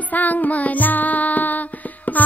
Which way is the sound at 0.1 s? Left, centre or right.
Left.